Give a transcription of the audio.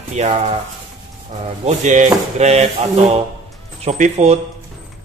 Via Gojek, Grab, atau Shopee Food.